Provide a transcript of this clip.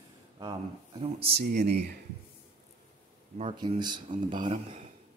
I don't see any markings on the bottom.